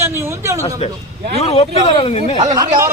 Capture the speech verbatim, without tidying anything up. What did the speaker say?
ನೀವು ಅಂತ ಹೇಳುದು ಅಷ್ಟೇ. ನಮ್ದು. ಇವರು ಒಪ್ಪಿದಾರಲ್ಲ ನಿನ್ನೆ. ಅಲ್ಲ, ನಮ್ಗೆ.